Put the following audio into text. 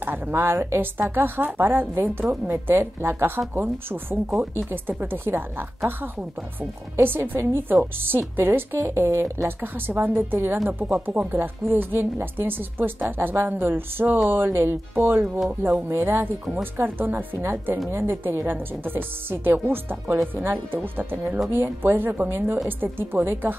Armar esta caja para dentro meter la caja con su Funko y que esté protegida la caja junto al Funko. ¿Es enfermizo? Sí, pero es que las cajas se van deteriorando poco a poco, aunque las cuides bien, las tienes expuestas, las va dando el sol, el polvo, la humedad, y como es cartón al final terminan deteriorándose. Entonces, si te gusta coleccionar y te gusta tenerlo bien, pues recomiendo este tipo de caja.